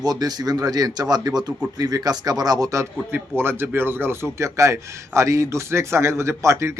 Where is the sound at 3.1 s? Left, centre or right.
Right.